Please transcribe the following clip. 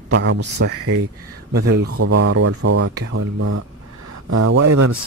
الطعام الصحي مثل الخضار والفواكه والماء، وأيضا.